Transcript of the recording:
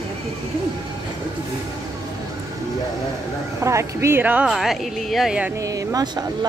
راه كبيرة عائلية يعني ما شاء الله.